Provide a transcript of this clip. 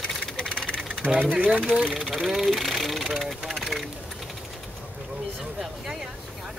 Vrienden, Ray. Ja.